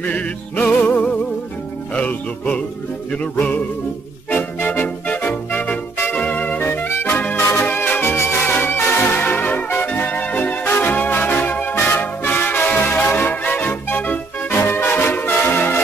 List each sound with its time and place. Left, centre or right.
0.0 s music: left
6.9 s music: left
8.5 s brass instrument: left
10.6 s music: left
14.6 s brass instrument: left